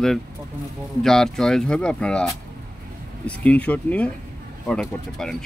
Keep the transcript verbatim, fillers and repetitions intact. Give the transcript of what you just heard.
যার চয়েস হবে আপনারা স্ক্রিনশট নিয়ে অর্ডার করতে পারেন।